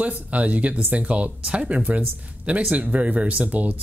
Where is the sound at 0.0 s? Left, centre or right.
Right.